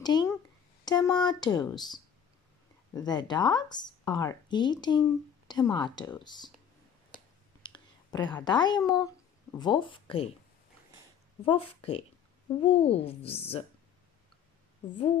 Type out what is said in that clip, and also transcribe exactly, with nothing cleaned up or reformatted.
Eating tomatoes. The dogs are eating tomatoes. Пригадаємо вовки. Вовки. Wolves. Wolves.